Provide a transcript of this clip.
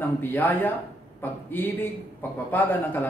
Ng biyaya, pag-ibig, pagpapala ng